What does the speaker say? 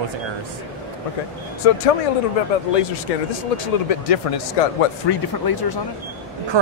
Those errors. Okay. So tell me a little bit about the laser scanner. This looks a little bit different. It's got, what, three different lasers on it?